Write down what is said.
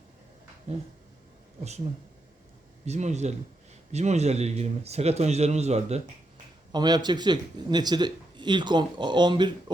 Hı? Osman. Bizim oyuncularla ilgili mi? Sakat oyuncularımız vardı. Ama yapacak bir şey yok. Neticede ilk 11.